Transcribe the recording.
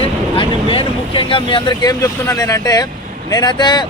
and main ముఖ్యంగా మీ అందరికి ఏం చెప్తున్నా నేనంటే, నేనైతే